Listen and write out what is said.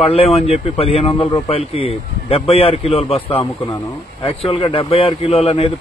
పడలేమని చెప్పి 1500 రూపాయలకి 76 కిలోల బస్తా అమ్ముకున్నాను. యాక్చువల్ గా 76 కిలోలు అనేది